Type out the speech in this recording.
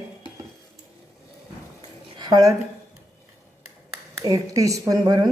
हळद 1 टीस्पून भरून.